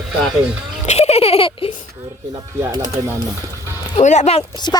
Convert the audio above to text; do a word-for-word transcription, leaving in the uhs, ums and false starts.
Sa akin. Puro tilapia lang kay mama. Wala bang? Si